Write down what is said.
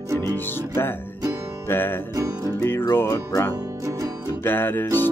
And he's bad, bad Leroy Brown, the baddest.